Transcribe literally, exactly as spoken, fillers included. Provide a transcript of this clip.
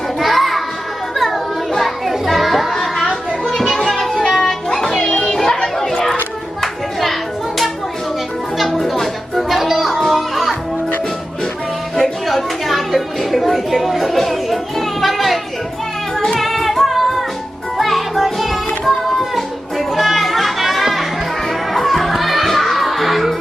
다음 개구리 깨우러 갑시다. 개구리. 얘들아, 손잡고 이동해. 손잡고 이동하자. 손잡고. 개구리 어디냐? 개구리, 개구리, 개구리, 개구리. 빨리 와야지. 개구라, 일어나.